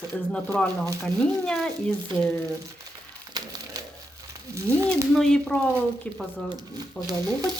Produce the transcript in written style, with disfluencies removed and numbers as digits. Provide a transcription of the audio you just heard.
З натурального каміння, із мідної проволоки, позолоченої.